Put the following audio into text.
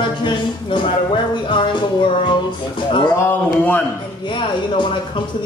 Brethren, no matter where we are in the world. We're all one. And yeah, you know, when I come to